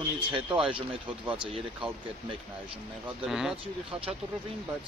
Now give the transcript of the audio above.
Հետո այժմ այդ հոդվածը 300.1-ն է այժմ մեղադրված Յուրի Խաչատուրովին, բայց։